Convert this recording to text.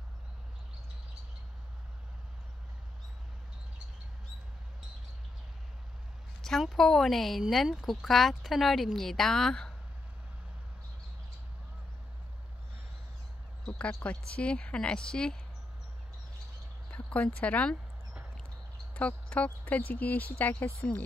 창포원에 있는 국화 터널입니다. 국화꽃이 하나씩 팝콘처럼 톡톡 터지기 시작했습니다.